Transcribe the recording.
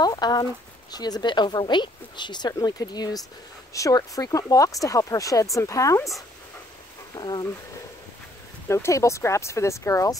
She is a bit overweight. She certainly could use short, frequent walks to help her shed some pounds. No table scraps for this girl.